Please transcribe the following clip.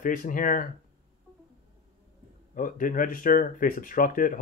Face in here. Oh, didn't register. Face obstructed.